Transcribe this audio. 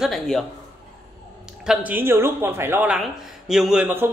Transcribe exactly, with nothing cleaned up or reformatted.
Rất là nhiều. Thậm chí nhiều lúc còn phải lo lắng, nhiều người mà không.